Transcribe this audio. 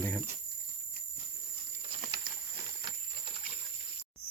นะครับ